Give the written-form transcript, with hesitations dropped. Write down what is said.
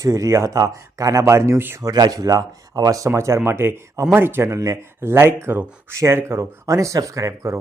જોઈ રહ્યા હતા કાનાબાર ન્યૂઝ, રાજુલા. આવા સમાચાર માટે અમારી ચેનલને લાઇક કરો, શેર કરો અને સબસ્ક્રાઇબ કરો.